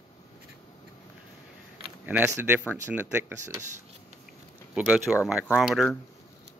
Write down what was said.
And that's the difference in the thicknesses. We'll go to our micrometer.